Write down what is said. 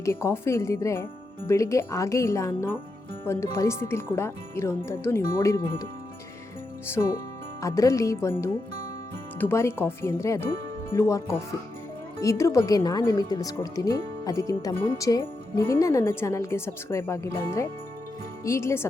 Coffee ಇಲ್ದಿದ್ರೆ ಬೆಳಿಗ್ಗೆ ಆಗೇ ಇಲ್ಲ ಅನ್ನೋ ಒಂದು ಪರಿಸ್ಥಿತಿಲಿ ಕೂಡ ಇರುವಂಥದ್ದು ನೀವು ನೋಡಿರಬಹುದು. ಸೊ ಅದರಲ್ಲಿ ಒಂದು ದುಬಾರಿ ಕಾಫಿ ಅಂದರೆ ಅದು ಲುವಾರ್ ಕಾಫಿ. ಇದ್ರ ಬಗ್ಗೆ ನಾನು ನಿಮಗೆ ತಿಳಿಸ್ಕೊಡ್ತೀನಿ. ಅದಕ್ಕಿಂತ ಮುಂಚೆ ನೀವಿನ್ನೂ ನನ್ನ ಚಾನಲ್ಗೆ ಸಬ್ಸ್ಕ್ರೈಬ್ ಆಗಿಲ್ಲ ಅಂದರೆ ಈಗಲೇ.